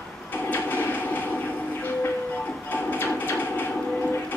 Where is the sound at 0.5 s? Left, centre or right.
Left.